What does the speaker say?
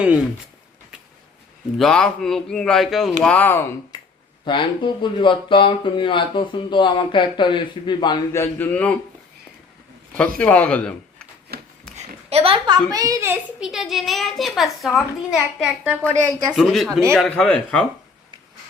Just looking like a wow. Thank you পুজি বাচ্চা, তুমি এত সুন্দর আমাকে একটা রেসিপি বানিয়ে দেওয়ার জন্য। সত্যি ভালো খেতে। এবার পাপা এই রেসিপিটা জেনে গেছে, এবার সব দিন একটা একটা করে এটা শেষ হবে। তুমি কি আর খাবে? খাও।